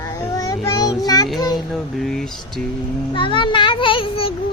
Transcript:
এই বুঝি এলো বৃষ্টি। বাবা না।